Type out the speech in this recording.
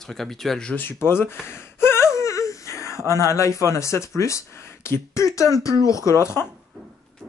Truc habituel, je suppose. On a l'iPhone 7 Plus qui est putain de plus lourd que l'autre.